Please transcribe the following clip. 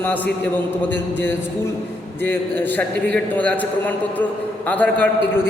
Marksheet এবং তোমাদের যে স্কুল যে সার্টিফিকেট তোমাদের আছে, প্রমাণপত্র, আধার কার্ড, এগুলো।